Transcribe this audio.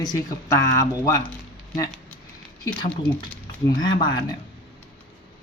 ซื้อกับตาบอกว่า เนี่ย ที่ทำถุง 5 บาทเนี่ย